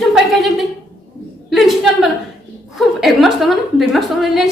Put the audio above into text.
Pai kaijak di. Lensi jan ba khub 1 mas tongmani, 2 mas tongmani.